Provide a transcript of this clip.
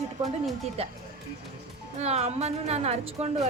ಇಟ್ಕೊಂಡು ನಿಂತಿದ್ದ. ಅಮ್ಮನೂ ನಾನು ಅರ್ಚ್ಕೊಂಡು.